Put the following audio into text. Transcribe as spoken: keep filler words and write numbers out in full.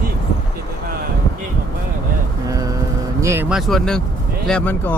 ที่เป็นมาเง่ออกมาเลย เออแยกมาส่วนหนึ่งแล้วมันก็